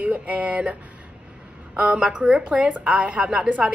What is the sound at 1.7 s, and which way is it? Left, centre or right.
A woman's voice, right.